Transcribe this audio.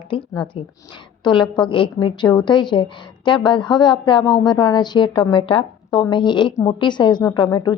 નથી. તો લગભગ 1 મિનિટ જેવું થઈ જાય ત્યારબાદ હવે આપણે આમાં ઉમેરવાના છીએ ટમેટાં. તો મેં અહીં એક મોટી સાઇઝનું ટમેટું.